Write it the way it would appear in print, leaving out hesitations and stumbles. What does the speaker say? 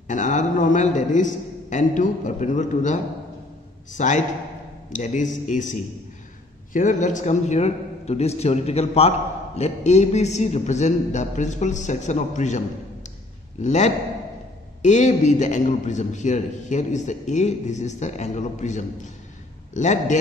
And another normal, that is N2, perpendicular to the side, that is AC. Here, let's come here to this theoretical part. Let ABC represent the principal section of prism. Let A be the angle of prism. Here is the A, this is the angle of prism. Let